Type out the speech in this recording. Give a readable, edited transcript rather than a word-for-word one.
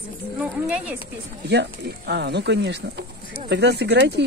Ну, у меня есть песня. Ну, конечно. Тогда сыграйте.